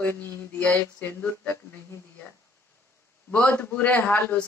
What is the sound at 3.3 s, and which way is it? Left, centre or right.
Speech, centre.